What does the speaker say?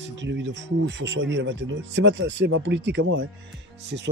C'est une vie de fou, il faut soigner la vingtaine. C'est ma politique à moi, hein. C'est soigner.